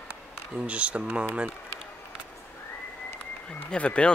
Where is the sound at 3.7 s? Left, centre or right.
Centre.